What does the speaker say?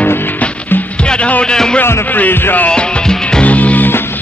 Got the whole damn world on the freeze, y'all.